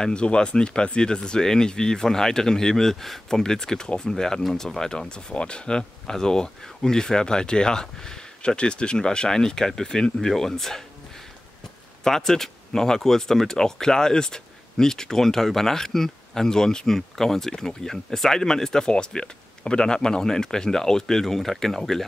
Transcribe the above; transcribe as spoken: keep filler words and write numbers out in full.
Einem sowas nicht passiert. Das ist so ähnlich wie von heiterem Himmel vom Blitz getroffen werden und so weiter und so fort. Also ungefähr bei der statistischen Wahrscheinlichkeit befinden wir uns. Fazit, nochmal kurz, damit auch klar ist, nicht drunter übernachten, ansonsten kann man sie ignorieren. Es sei denn, man ist der Forstwirt. Aber dann hat man auch eine entsprechende Ausbildung und hat genau gelernt,